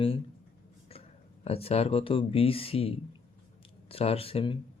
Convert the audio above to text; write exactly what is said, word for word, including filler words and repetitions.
আর চার কত? বিসি চার সেমি।